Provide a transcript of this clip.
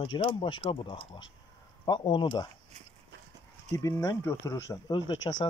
Girən başqa budaq var. Bax, onu da dibindən götürürsən. Özü də kəsən.